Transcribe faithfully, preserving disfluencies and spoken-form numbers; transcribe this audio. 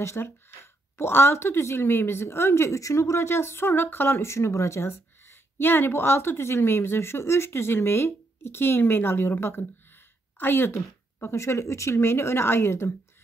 Arkadaşlar bu altı düz ilmeğimizin önce üçünü vuracağız, sonra kalan üçünü vuracağız. Yani bu altı düz ilmeğimizin şu üç düz ilmeği iki ilmeğini alıyorum. Bakın ayırdım. Bakın şöyle üç ilmeğini öne ayırdım.